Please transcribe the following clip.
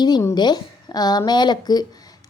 ഇതിന്റെ മേലക്ക്.